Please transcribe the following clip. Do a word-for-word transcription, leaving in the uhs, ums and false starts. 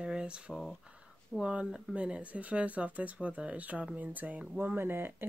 Serious for one minute. So first off, this weather is driving me insane. One minute.